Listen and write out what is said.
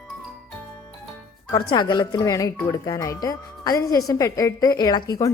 കുറച്ച് അകലത്തിൽ വേണം ഇട്ട് കൊടുക്കാനായിട്ട്. അതിനുശേഷം ഇട്ട് ഇളക്കിക്കൊണ്ട്.